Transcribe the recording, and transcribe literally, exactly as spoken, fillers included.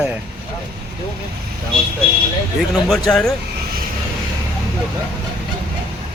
एक नंबर चाय रे.